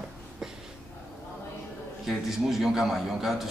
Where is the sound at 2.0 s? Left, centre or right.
Centre.